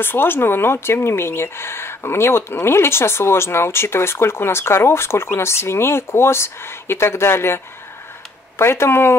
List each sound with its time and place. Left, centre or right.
0.0 s speech: left